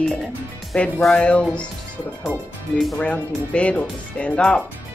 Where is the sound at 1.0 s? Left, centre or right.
Centre.